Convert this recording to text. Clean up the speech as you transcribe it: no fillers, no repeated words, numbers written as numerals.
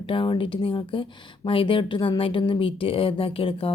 കിട്ടാൻ വേണ്ടിയിട്ട് നിങ്ങൾക്ക് മൈദ ഇട്ട് നന്നായിട്ടൊന്ന് ബീറ്റ് ഇതാക്കി എടുക്കാം.